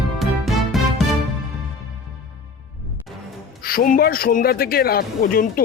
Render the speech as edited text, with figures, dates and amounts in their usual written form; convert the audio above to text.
সোমবার সন্ধ্যা থেকে রাত পর্যন্ত।